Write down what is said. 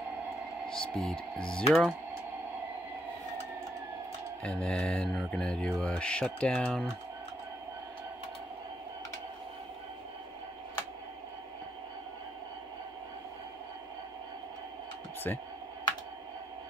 Speed 0. And then we're going to do a shutdown. Let's see.